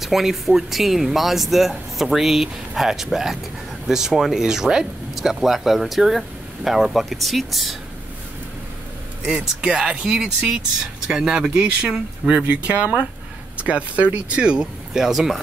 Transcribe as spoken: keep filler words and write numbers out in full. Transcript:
twenty fourteen Mazda three hatchback. This one is red. It's got black leather interior, power bucket seats. It's got heated seats. It's got navigation, rear view camera. It's got thirty-two thousand miles.